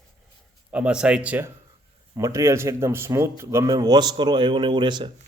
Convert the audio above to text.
આમાં સાઇઝ છે. મટીરિયલ છે એકદમ સ્મૂથ, ગમે એમ વોશ કરો એવું ને એવું રહેશે.